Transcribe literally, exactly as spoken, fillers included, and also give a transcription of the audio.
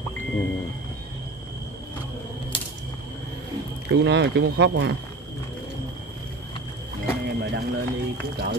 Ừ. Chú nói mà chú muốn khóc hả? Em mà đăng lên đi cứu trợ.